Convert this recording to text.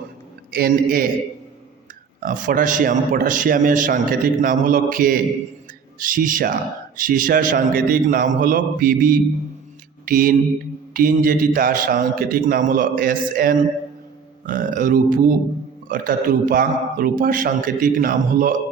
Na। Potassium, পটাশিয়ামের সাংকেতিক নাম হলো কে। সীসা, সীসার সাংকেতিক নাম হলো PB। Tin, tin যেটি তার সাংকেতিক নাম হলো SN। রূপু অর্থাৎ রূপা, রূপার সাংকেতিক নাম হলো।